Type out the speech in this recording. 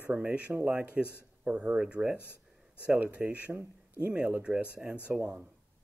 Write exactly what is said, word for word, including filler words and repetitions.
Information like his or her address, salutation, email address, and so on.